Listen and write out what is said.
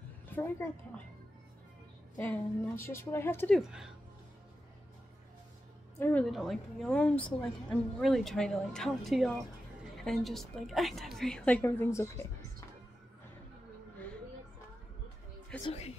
for my grandpa. And that's just what I have to do. I really don't like being alone, so like I'm really trying to like talk to y'all and just like act like everything's okay. It's okay.